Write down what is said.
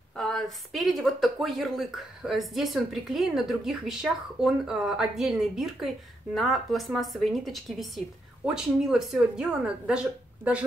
Спереди вот такой ярлык. Здесь он приклеен, на других вещах он отдельной биркой на пластмассовой ниточке висит. Очень мило все отделано, даже